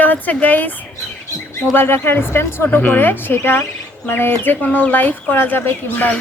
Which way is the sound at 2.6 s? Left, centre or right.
Left.